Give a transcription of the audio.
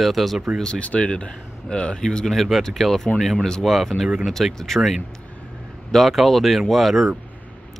As I previously stated, he was going to head back to California, him and his wife, and they were going to take the train. Doc Holliday and Wyatt Earp.